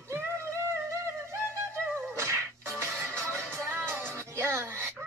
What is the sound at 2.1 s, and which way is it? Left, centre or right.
Music, right.